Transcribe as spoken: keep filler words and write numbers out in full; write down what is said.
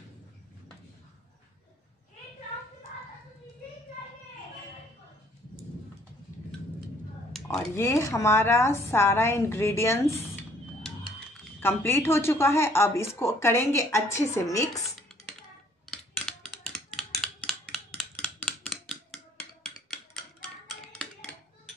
और ये हमारा सारा इंग्रेडिएंट्स कंप्लीट हो चुका है। अब इसको करेंगे अच्छे से मिक्स।